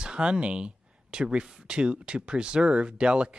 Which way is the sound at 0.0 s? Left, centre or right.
Right.